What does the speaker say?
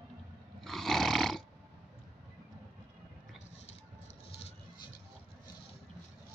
(no speech)